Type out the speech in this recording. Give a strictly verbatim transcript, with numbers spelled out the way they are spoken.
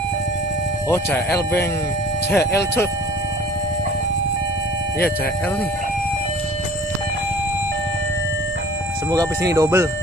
Oh, C L beng, C L cuy. Iya C L nih. Semoga habis ini double.